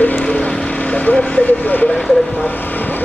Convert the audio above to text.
108たけしをご覧いただきます。